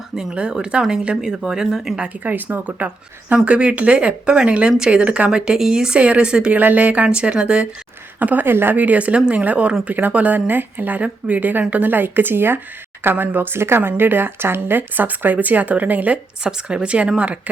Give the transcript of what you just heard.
നിങ്ങൾ ഒരു തവണയെങ്കിലും ഇതുപോലെ ഒന്ന് ഉണ്ടാക്കി കഴിച്ച് നോക്കൂട്ടോ. നമുക്ക് വീട്ടിൽ എപ്പോൾ വേണമെങ്കിലും ചെയ്തെടുക്കാൻ പറ്റിയ ഈസിയായ റെസിപ്പികളല്ലേ കാണിച്ചു തരുന്നത്. അപ്പോൾ എല്ലാ വീഡിയോസിലും നിങ്ങളെ ഓർമ്മിപ്പിക്കണ പോലെ തന്നെ എല്ലാവരും വീഡിയോ കണ്ടിട്ടൊന്ന് ലൈക്ക് ചെയ്യുക, കമൻറ്റ് ബോക്സിൽ കമൻറ്റ് ഇടുക, ചാനൽ സബ്സ്ക്രൈബ് ചെയ്യാത്തവരുണ്ടെങ്കിൽ സബ്സ്ക്രൈബ് ചെയ്യാനും മറക്കരുത്.